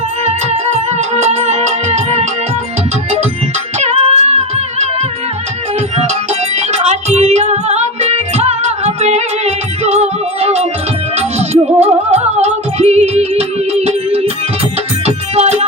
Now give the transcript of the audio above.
আনিয়া দেখাবে গো সখী।